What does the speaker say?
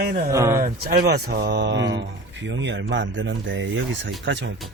라인은 짧아서 비용이 얼마 안 드는데 여기서 여기까지만.